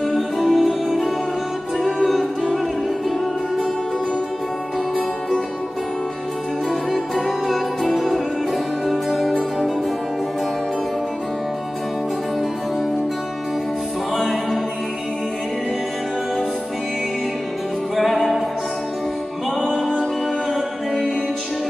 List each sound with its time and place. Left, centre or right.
0.1 s music: centre
6.7 s music: centre
14.1 s music: centre